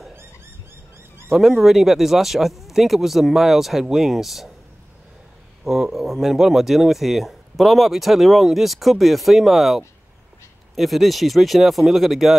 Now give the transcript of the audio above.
I remember reading about these last year. I think it was the males had wings. Or, I mean, what am I dealing with here? But I might be totally wrong. This could be a female. If it is, she's reaching out for me. Look at her go.